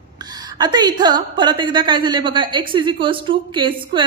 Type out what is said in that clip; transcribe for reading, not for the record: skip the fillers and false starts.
आता इथं परत एकदा काय झाले बघा, x is equals to k square.